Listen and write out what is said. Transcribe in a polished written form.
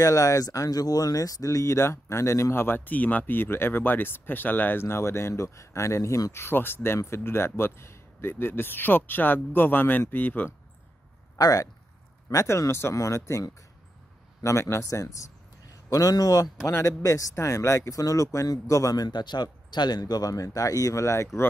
Realize Andrew Holness, the leader, and then him have a team of people. Everybody specialize now what they do, and then him trust them to do that. But the structure of government, people. All right, I telling you something I think that make no sense. You don't know one of the best time, like if you look when government a challenge government, or even like Russia.